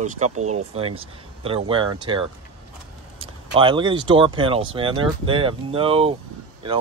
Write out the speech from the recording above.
Those couple little things that are wear and tear. All right, look at these door panels, man. They have no,